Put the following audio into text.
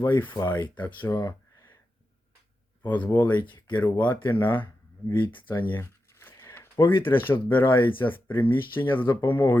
Wi-Fi, так що дозволить керувати на відстані. Повітря, що збирається з приміщення, за допомогою